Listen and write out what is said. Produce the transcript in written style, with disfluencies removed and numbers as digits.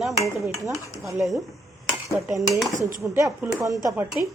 మూత పెట్టినా పర్లేదు, ఒక 10 మినిట్స్ ఉంచుకుంటే ఆ పులుపు అంతా పట్టి.